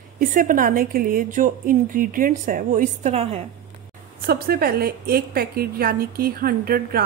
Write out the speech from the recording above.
इसे बनाने के लिए जो इंग्रेडिएंट्स है वो इस तरह है। सबसे पहले एक पैकेट यानी कि 100 ग्राम।